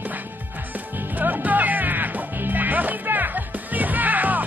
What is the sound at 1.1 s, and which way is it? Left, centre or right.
Music, right.